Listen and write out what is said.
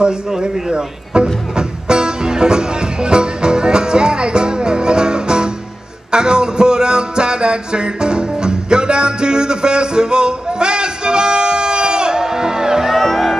Let's go, hippie girl. I'm gonna put on a tie-dye shirt, go down to the festival. Festival!